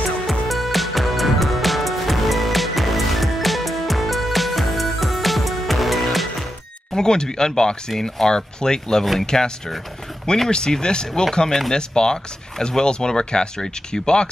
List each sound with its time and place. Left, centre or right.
0.3 s music: centre
7.0 s speech: centre
10.5 s speech: centre